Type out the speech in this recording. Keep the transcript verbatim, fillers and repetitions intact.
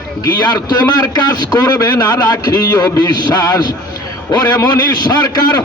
Gear তোমার কাজ করবে না, রাখিও বিশ্বাস। ওরে মনির সরকার।